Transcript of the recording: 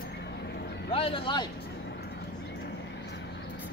Right and light.